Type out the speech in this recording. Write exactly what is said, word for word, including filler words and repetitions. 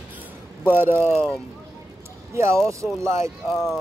But um, yeah, I also like. Um,